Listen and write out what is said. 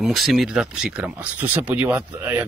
Musím jít dát příkrm a chci se podívat, jak